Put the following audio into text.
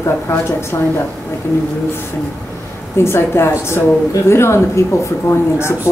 Got projects lined up, like a new roof and things like that. So good on the people for going and supporting.